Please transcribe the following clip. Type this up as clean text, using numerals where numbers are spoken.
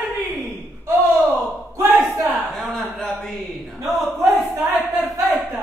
Fermi! Oh, questa! È una rapina! No, questa è perfetta!